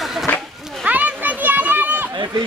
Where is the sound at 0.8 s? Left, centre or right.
Right.